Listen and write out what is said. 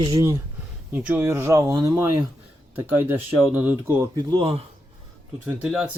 Нічого і ржавого немає. Така йде ще одна додаткова підлога. Тут вентиляція.